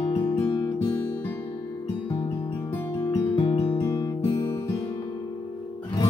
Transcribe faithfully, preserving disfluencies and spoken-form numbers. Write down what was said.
(no speech)